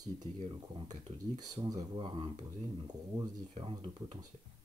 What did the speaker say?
qui est égal au courant cathodique sans avoir à imposer une grosse différence de potentiel.